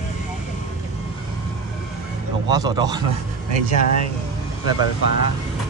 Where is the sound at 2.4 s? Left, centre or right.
Centre.